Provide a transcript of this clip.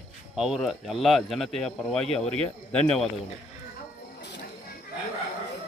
ಅವರ ಎಲ್ಲ ಜನತೆಯ ಪರವಾಗಿ ಅವರಿಗೆ ಧನ್ಯವಾದಗಳು.